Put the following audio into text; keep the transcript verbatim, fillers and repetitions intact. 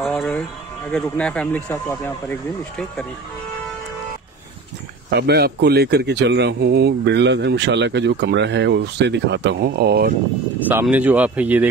और अगर रुकना है फैमिली के साथ तो आप यहाँ पर एक दिन स्टे करें। अब मैं आपको लेकर के चल रहा हूँ बिरला धर्मशाला का जो कमरा है उससे दिखाता हूँ। और सामने जो आप ये देख।